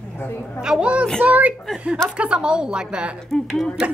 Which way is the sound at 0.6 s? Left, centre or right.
Centre.